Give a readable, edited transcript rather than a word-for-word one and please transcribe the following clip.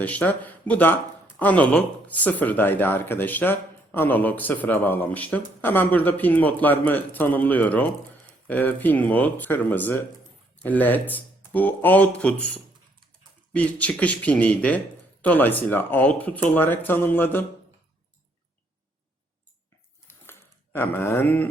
Arkadaşlar. Bu da analog sıfırdaydı arkadaşlar. Analog sıfıra bağlamıştım. Hemen burada pin modlarımı tanımlıyorum. Pin mode kırmızı LED. Bu output bir çıkış piniydi. Dolayısıyla output olarak tanımladım. Hemen.